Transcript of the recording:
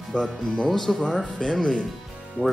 But most of our family were